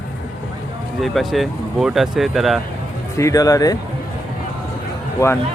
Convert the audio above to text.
যে পাশে বোট আছে, তারা $3-এ ওয়ান।